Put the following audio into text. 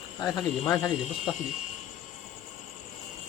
આ થાકી જાય, મારે થાકી જાય, બસ થાકી જાય.